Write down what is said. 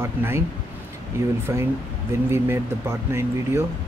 Part 9. You will find when we made the part 9 video.